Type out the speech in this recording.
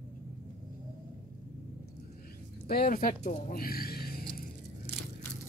Perfecto.